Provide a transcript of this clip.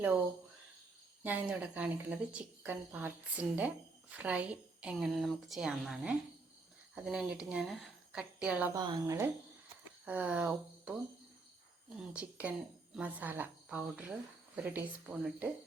Hello, ഞാനിന്നിവിടെ കാണിക്കുന്നത് chicken പാർട്സിന്റെ fry എങ്ങനെ നമുക്ക് ചെയ്യാമെന്നാണ്. അതിന് വേണ്ടിയിട്ട് ഞാൻ കട്ടിയുള്ള ഭാഗങ്ങൾ ഉപ്പും ചിക്കൻ മസാല പൗഡർ 1 ടീസ്പൂൺ ഇട്ട്.